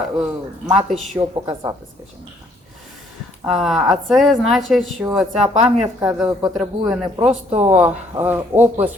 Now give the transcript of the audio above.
Мати що показати, скажімо так. А це значить, що ця пам'ятка потребує не просто опису.